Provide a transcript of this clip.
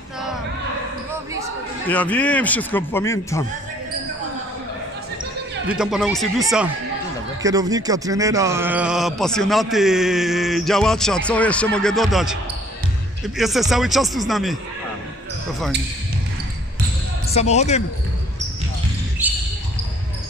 Tak, było blisko. Ja wiem, wszystko pamiętam. Witam pana Usydusa, kierownika, trenera, pasjonaty, działacza. Co jeszcze mogę dodać? Jesteś cały czas tu z nami. To fajnie. Samochodem?